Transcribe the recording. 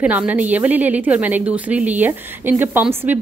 फिर आमना ने ये वाली ले ली थी और मैंने एक दूसरी ली है। इनके पंप्स भी।